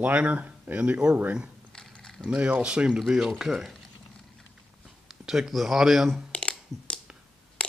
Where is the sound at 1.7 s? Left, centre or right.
Centre.